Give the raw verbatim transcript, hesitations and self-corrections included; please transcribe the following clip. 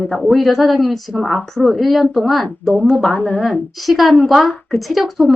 오히려 사장님이 지금 앞으로 일 년 동안 너무 많은 시간과 그 체력 소모